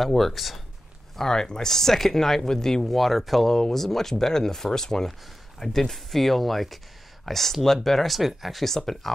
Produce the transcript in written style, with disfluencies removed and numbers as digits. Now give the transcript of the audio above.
That works. All right, my second night with the WaterPillow was much better than the first one. I did feel like I slept better. I actually slept an